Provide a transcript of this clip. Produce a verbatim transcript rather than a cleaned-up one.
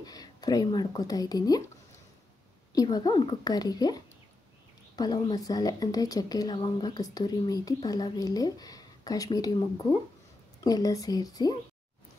Fry ಮಾಡ್ಕೋತಾ ಇದ್ದೀನಿ. ಇವಾಗ ಒಂದು ಕುಕ್ಕರಿಗೆ ಪಲಾವ್ ಮಸಾಲೆ ಅಂದರೆ ಚಕ್ಕೆ, ಲವಂಗ, ಕಸ್ತೂರಿ ಮೇಥಿ, ಪಲಾವ್ ಎಲೆ, ಕಾಶ್ಮೀರಿ ಮೊಗ್ಗು ಎಲ್ಲ ಸೇರಿಸಿ.